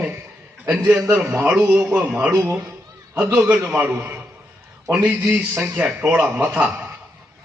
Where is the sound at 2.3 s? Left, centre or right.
Right.